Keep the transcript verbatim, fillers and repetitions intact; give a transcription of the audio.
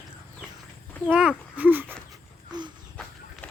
ว้า